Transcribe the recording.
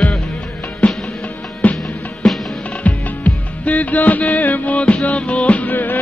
Te džane mo čhavo bre.